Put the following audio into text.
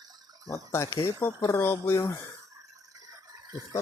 От такий попробую. І хто